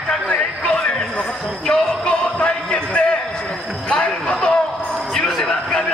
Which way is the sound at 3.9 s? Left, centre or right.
Left.